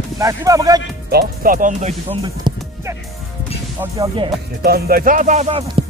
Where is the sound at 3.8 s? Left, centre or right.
Centre.